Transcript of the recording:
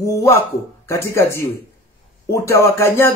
Wako katika jiwe, utawakanyaga.